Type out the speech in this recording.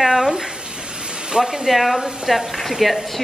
Walking down the steps to get to